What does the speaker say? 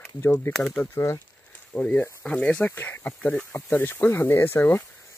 Job भी करता था। और ये हमेशा आफ्टर स्कूल हमेशा वो।